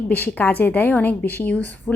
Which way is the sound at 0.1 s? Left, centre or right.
Left.